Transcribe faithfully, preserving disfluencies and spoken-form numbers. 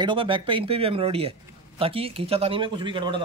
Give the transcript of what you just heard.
साइडों पे, बैक पे, इन पे भी एम्ब्रॉयडरी है ताकि खींचातानी में कुछ भी गड़बड़ ना।